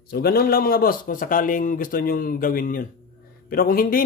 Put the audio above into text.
So ganun lang mga boss kung sakaling gusto nyong gawin yun. Pero kung hindi